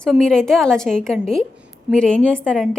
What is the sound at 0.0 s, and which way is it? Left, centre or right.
A woman's voice, centre.